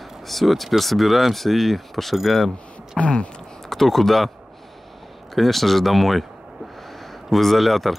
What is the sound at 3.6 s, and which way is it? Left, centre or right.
Speech, centre.